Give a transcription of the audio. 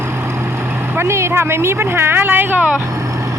วันนี้ถ้าไม่มีปัญหาอะไรก็